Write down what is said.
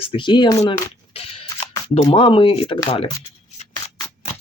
Стихіями навіть, домами і так далі.